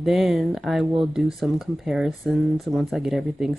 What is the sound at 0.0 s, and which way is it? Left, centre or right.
Speech, centre.